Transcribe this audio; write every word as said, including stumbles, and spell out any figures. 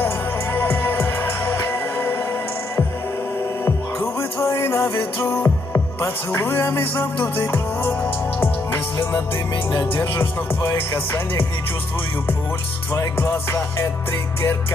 Губы твои на ветру, поцелуями замкнутый круг. Мысленно ты меня держишь, но в твоих касаниях не чувствую пульс. Твои глаза — это триггер.